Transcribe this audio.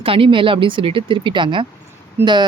கனி மேலே அப்படின்னு சொல்லிட்டு திருப்பிட்டாங்க. இந்த.